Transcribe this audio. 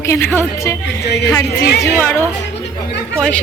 কেনা হচ্ছে, আর জিজু আরও পয়সা।